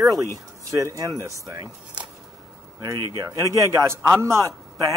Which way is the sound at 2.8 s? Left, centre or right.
Right.